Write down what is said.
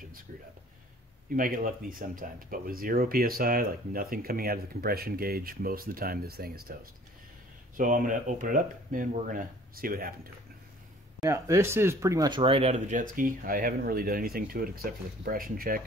Screwed up. You might get lucky sometimes, but with 0 PSI, like nothing coming out of the compression gauge, most of the time this thing is toast. So I'm going to open it up and we're going to see what happened to it. Now, this is pretty much right out of the jet ski. I haven't really done anything to it except for the compression check.